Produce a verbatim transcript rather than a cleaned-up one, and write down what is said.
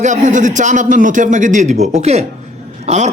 আপনি যদি চান আপনার নথি আপনাকে দিয়ে দিব। ওকে, আমার।